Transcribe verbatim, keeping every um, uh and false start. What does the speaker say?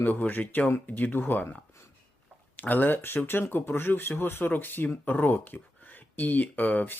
Життям дідугана. Але Шевченко прожив всього сорок сім років. І е,